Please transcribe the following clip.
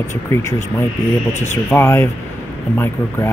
Types of creatures might be able to survive a microgravity.